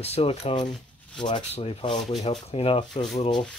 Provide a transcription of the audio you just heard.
The silicone will actually probably help clean off those little